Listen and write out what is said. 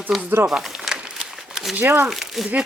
Zdrowa. Wzięłam dwie.